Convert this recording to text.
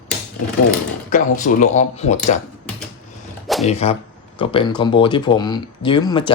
โอ้โห 960 low off โหดจัด นี่ครับ ก็เป็น combo ที่ผมยืมมาจาก